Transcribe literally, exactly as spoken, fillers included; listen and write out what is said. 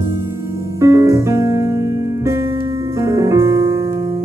(no speech)